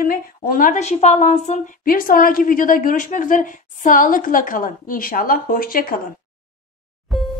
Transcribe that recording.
Onlar da şifalansın. Bir sonraki videoda görüşmek üzere. Sağlıkla kalın. İnşallah hoşça kalın.